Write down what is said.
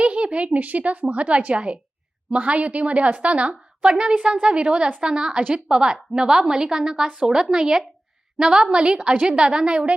ही भेट निश्चितच महत्वाची आहे. महायुतीमध्ये असताना फडणवीसांचा विरोध असताना अजित पवार नवाब मलिकांना का सोडत नाहीयेत? नवाब मलिक अजितदादांना एवढे